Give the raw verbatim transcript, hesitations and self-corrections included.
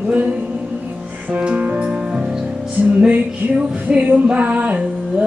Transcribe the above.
Ways to make you feel my love.